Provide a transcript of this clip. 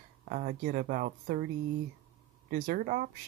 Get about 30 dessert options.